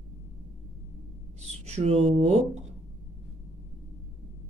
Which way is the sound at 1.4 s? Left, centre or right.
Right.